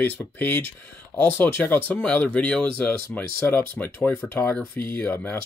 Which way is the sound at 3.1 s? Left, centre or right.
Left.